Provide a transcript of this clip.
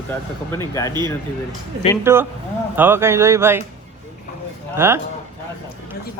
તો આ તો ખબર નહીં, ગાડી નથી કરી. પિન્ટુ, હવે કઈ જોઈ ભાઈ? હા.